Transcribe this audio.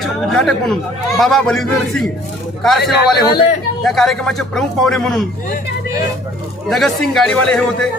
उद्घाटक म्हणून बाबा बलविंदर सिंग कारसेवावाले होते. या कार्यक्रमाचे प्रमुख पाहुणे म्हणून जगतसिंग गाडीवाले हे होते.